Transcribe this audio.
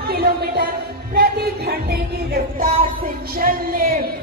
Kilometre प्रति घंटे की रफ्तार से चलने।